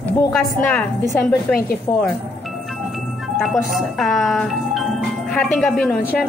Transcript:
Bukas na, December 24. Tapos, hating gabi nun, syempre,